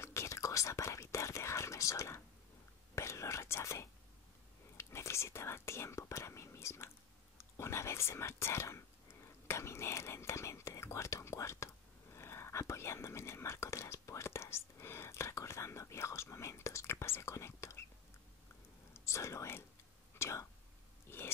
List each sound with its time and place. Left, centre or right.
0.0 s whispering: left
18.9 s whispering: left
21.1 s pig: left